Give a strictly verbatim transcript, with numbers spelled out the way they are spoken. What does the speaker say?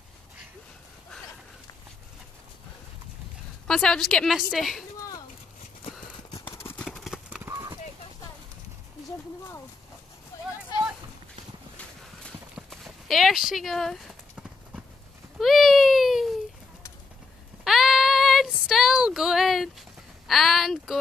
One sec, I'll just get misty. You jumping the wall. You jumping the wall. Here she goes. Whee! And still going. And going.